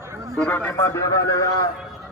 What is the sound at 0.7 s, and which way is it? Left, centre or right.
Speech, left.